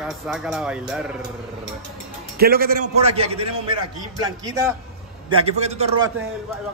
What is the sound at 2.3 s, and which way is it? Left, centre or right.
A man's voice, right.